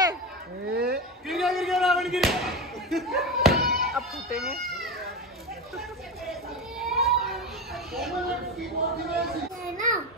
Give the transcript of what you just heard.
गिर गया, गिर गया रावण, गिर गया। अब फूटेंगे। है ना।